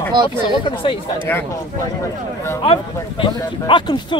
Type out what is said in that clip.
Officer, what I'm trying to say is that I can feel.